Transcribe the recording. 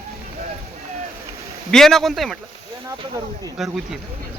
बियाणं कोणतं आहे म्हटलं? घरगुती आहे.